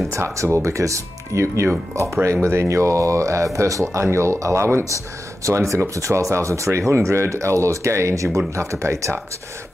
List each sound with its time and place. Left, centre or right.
0.1 s speech: right
4.0 s speech: right